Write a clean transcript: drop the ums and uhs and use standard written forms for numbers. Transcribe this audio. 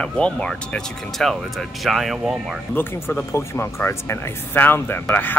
At Walmart, as you can tell, it's a giant Walmart. I'm looking for the Pokemon cards and I found them, but I